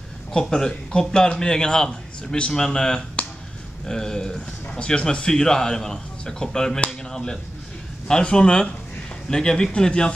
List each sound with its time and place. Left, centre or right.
0.3 s a man's voice: centre